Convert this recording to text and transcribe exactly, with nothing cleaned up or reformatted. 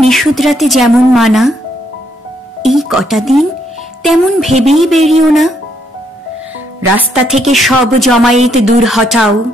নিশুত রাতে যেমন মানা, এই কটা দিন তেমন ভেবেই বেরিও না। রাস্তা থেকে সব জমায়েত দূর হটাও।